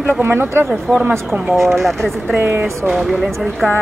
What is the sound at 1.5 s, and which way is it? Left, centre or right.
Speech, centre.